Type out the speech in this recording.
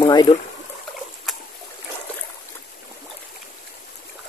Mga idol.